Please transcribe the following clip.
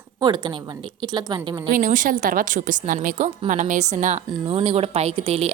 ఉడకనివ్వండి. ఇట్లా 20 నిమిషాల తర్వాత చూపిస్తున్నాను మీకు. మనం వేసిన నూనె కూడా పైకి తేలి.